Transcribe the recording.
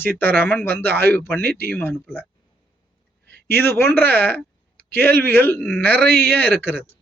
சீதாராமன் வந்து ஆய்வு பண்ணி டீம் அனுப்பலை? இது போன்ற கேள்விகள் நிறைய இருக்கிறது.